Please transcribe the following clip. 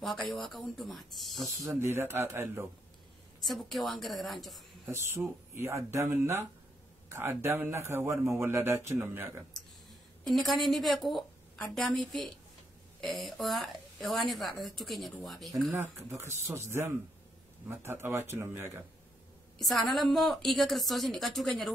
Waaqayyo Waaqa hundumaati. በእሱ ዘንድ ሌላ ጣጣ የለውም። Isa bukkee waan garagaraa hin jiru. እሱ ከአዳምና ከሔዋን መወለዳችን ነው የሚያውቀን። Inni kan inni beeku Addaamii fi Hewaan irraa dhalachuu keenya duwwaa beeka. እና በክርስቶስ ደም መታጠባችን ነው የሚያውቀን። Isaan ala immoo dhiiga Kiristoosiin dhiqachuu keenya.